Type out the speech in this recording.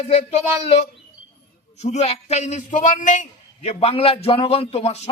তোমার লোক। শুধু একটা জিনিস তোমার নেই, যে বাংলার জনগণ তোমার।